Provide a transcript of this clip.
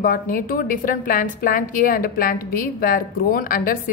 Botany, two different plants, plant A and plant B, were grown under